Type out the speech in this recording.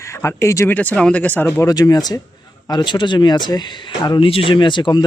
আর এই জমিটা ছাড়া আমাদের কাছে আরও বড় জমি আছে, আরও ছোট জমি আছে, আরও নিচু জমি আছে কম।